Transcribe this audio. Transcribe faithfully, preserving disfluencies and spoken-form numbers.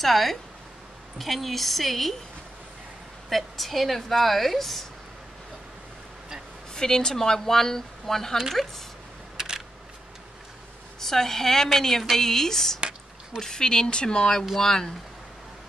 So, can you see that ten of those fit into my one one hundredth? So how many of these would fit into my one?